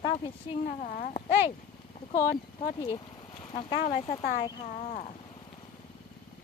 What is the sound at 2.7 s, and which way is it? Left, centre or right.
Speech, centre.